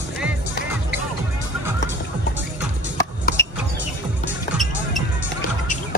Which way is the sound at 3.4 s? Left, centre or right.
Centre.